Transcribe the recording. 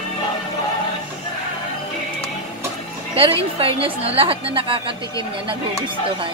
Pero in fairness, no, lahat na nakakatikim niya, nagugustuhan.